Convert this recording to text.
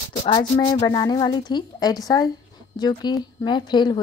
तो आज मैं बनाने वाली थी अरिसा, जो कि मैं फेल हो।